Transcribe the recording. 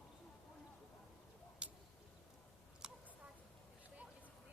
Кстати, пішли якісь.